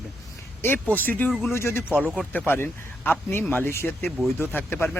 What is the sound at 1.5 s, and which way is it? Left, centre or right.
Speech, left.